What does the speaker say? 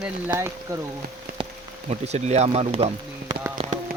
Like કરો. મોટી સડલી આ મારું ગામ. આ મારું.